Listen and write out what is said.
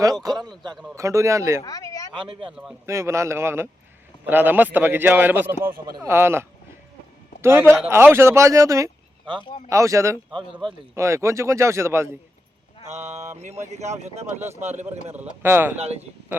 खंडून आणले. आम्ही बी आणलं मागं. तुम्ही पण आणलं का मागणं? तर आता मस्त बाकी जेवायला बसतो. हा ना, तुम्ही पण औषधं पाजली ना तुम्ही? हा? औषधं? औषध पाजली की. होय, कोणची कोणची औषधं पाजली? मी म्हणजे काय औषध नाही पाजलं, लस मारली बरं का मेंढराला. हा. लाळेची.